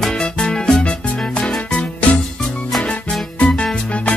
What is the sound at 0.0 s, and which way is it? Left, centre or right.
Music, centre.